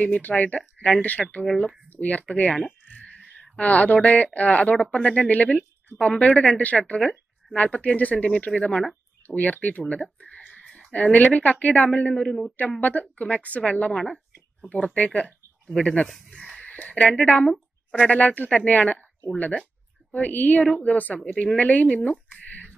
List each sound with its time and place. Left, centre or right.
0.0 s a woman's voice: left
1.2 s speech: centre
1.9 s a woman's voice: left
2.9 s a sound: left
3.5 s a woman's voice: left
16.6 s a sound: left
16.9 s a woman's voice: left